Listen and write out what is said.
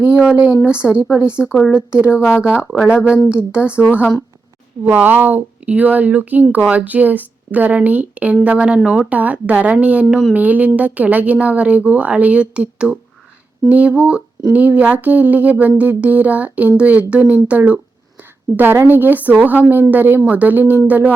ಕಿವಿಯೋಲೆಯನ್ನು ಸರಿಪಡಿಸಿಕೊಳ್ಳುತ್ತಿರುವಾಗ ಒಳಬಂದಿದ್ದ Soham. "Wow, you are looking gorgeous Dharani" ಎಂದವನ ನೋಟ ಧರಣಿಯನ್ನು ಮೇಲಿಂದ ಕೆಳಗಿನವರೆಗೂ ಅಳೆಯುತ್ತಿತ್ತು. "ನೀವು? ನೀವ್ಯಾಕೆ ಇಲ್ಲಿಗೆ ಬಂದಿದ್ದೀರಾ?" ಎಂದು ಎದ್ದು ನಿಂತಳು. ಧರಣಿಗೆ ಸೋಹಮ್ ಎಂದರೆ ಮೊದಲಿನಿಂದಲೂ.